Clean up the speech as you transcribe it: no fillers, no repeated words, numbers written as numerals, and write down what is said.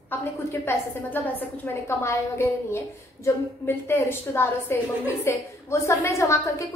अपने खुद के पैसे से, मतलब ऐसा कुछ मैंने कमाए वगैरह नहीं है, जो मिलते हैं रिश्तेदारों से, मम्मी से, वो सब मैं जमा करके।